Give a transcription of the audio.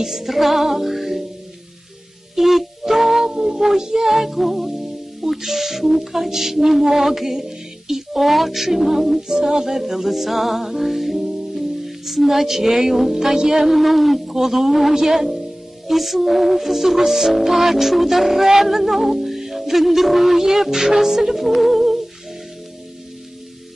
Strach. I domu mojego odszukać nie mogę i oczy mam całe we łzach. Z nadzieją tajemną koluję i znów z rozpaczą daremną wędruję przez Lwów.